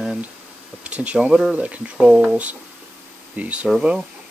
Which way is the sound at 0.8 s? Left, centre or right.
Centre.